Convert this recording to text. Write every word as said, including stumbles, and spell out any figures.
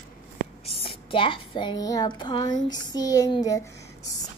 Stephanie, upon seeing the